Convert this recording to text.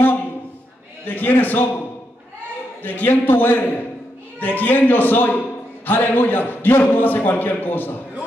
De quiénes somos, de quién tú eres, de quién yo soy. Aleluya. Dios no hace cualquier cosa.